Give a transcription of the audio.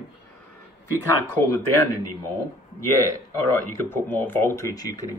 If you can't cool it down anymore, yeah, all right, you can put more voltage, you can